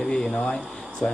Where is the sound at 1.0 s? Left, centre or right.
Left.